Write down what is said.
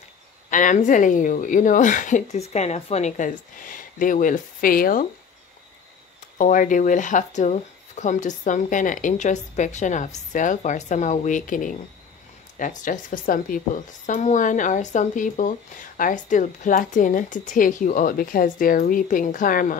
And I'm telling you, you know, it is kind of funny because they will fail or they will have to come to some kind of introspection of self or some awakening. That's just for some people. Someone or some people are still plotting to take you out because they're reaping karma.